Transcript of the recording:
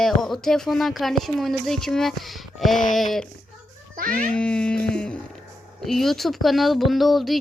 O telefondan kardeşim oynadığı için ve YouTube kanalı bunda olduğu.